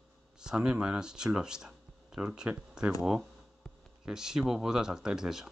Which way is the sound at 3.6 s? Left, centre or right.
Centre.